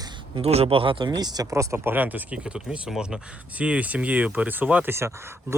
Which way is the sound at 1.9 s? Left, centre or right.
Right.